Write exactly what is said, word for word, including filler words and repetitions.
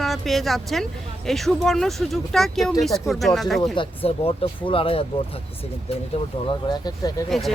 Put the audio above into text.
আপনারা পেয়ে যাচ্ছেন। এই সুবর্ণ সুযোগটা কেউ মিস করবেন না। দেখেন। থাকতেছে, আর বড়টা ফুল আড়াই হাত বড় থাকতেছে কিন্তু। দেখেন, এটা আবার ডলার করে এক একটা এক এক এই যে।